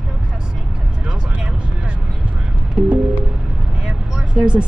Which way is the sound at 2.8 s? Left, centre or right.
Right.